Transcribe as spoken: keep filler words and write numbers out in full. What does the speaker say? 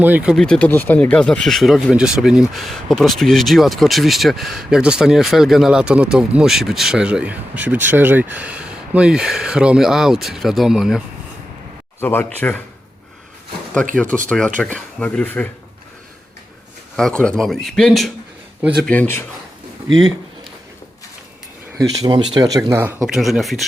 Mojej kobiety, to dostanie gaz na przyszły rok i będzie sobie nim po prostu jeździła, tylko oczywiście jak dostanie felgę na lato, no to musi być szerzej. Musi być szerzej. No i chromy out, wiadomo, nie? Zobaczcie, taki oto stojaczek na gryfy. A akurat mamy ich pięć, to będzie pięć. I jeszcze tu mamy stojaczek na obciążenia Fit.